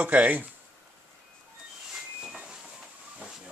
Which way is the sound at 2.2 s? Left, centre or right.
Centre.